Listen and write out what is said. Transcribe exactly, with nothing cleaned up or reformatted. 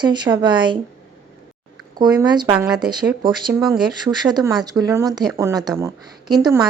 সবাই? কই মাছ বাংলাদেশের পশ্চিমবঙ্গের সুস্বাদু মাছগুলোর মধ্যে অন্যতম, কিন্তু।